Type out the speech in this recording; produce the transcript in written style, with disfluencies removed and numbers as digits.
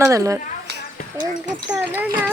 తెలియదు.